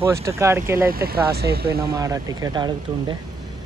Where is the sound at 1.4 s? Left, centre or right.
Right.